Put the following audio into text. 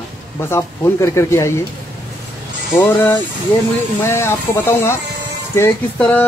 बस आप फ़ोन कर करके आइए। और ये मैं आपको बताऊंगा कि किस तरह।